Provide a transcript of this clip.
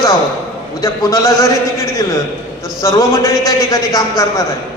आहोत. उद्या कुणाला जरी तिकीट दिलं तर सर्व मंडळी त्या ठिकाणी काम करणार आहे.